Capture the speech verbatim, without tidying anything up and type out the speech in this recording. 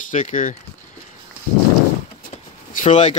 Sticker. It's for like